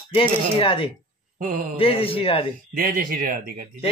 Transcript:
जय जय श्री राधे, जय जय श्री राधे, जय जय श्री राधे कर।